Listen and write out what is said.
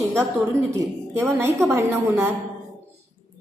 शेंगा तोडून देतील तेव्हा नाही का भांडणं होणार?